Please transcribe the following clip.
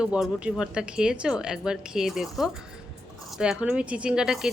বরবটি ভর্তা খেয়েছো? একবার খেয়ে দেখো। তো এখন আমি চিচিঙ্গাটা কেটে।